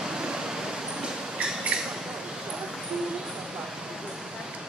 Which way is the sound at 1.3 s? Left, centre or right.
Right.